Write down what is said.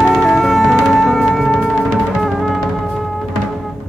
(no speech)